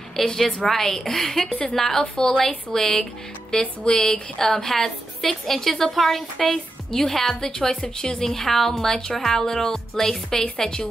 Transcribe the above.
It's just right. This is not a full lace wig. This wig has 6 inches of parting space. You have the choice of choosing how much or how little lace space that you